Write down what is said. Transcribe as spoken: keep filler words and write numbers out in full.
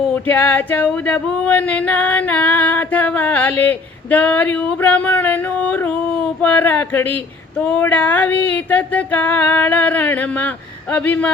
ઉઠ્યા ચૌદ ભુવનના નાથ વાલે, ધર્યું ભ્રમણનું રૂપ, રાખડી તોડાવી તત્કાળ રણમાં અભિમાન.